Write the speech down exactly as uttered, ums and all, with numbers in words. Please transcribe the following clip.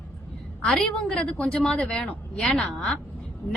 அறிவுங்கிறது கொஞ்சமாவது வேணும். ஏன்னா.